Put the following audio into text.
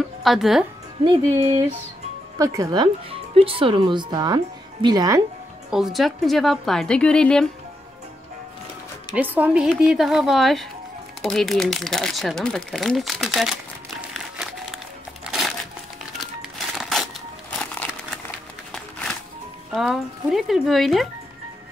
Adı nedir? Bakalım 3 sorumuzdan bilen olacak mı cevaplarda görelim. Ve son bir hediye daha var. O hediyemizi de açalım. Bakalım ne çıkacak. Aa, bu nedir böyle?